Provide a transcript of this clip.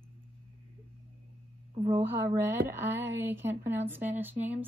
Roja Red. I can't pronounce Spanish names.